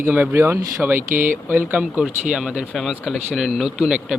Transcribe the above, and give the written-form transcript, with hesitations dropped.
everyone, সবাইকে welcome করছি আমাদের ফেমাস কালেকশনের নতুন একটা